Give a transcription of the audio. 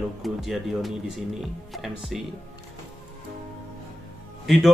Logo Giadoni di sini, MC. Di